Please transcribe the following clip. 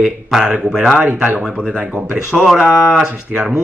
Para recuperar y tal. Luego me pondré también compresoras, estirar mucho.